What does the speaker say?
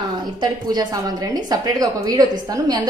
ఇత్తడి పూజా సామాగ్రి అండి. సపరేట్గా ఒక వీడియో తీస్తాను, మీ అందరూ.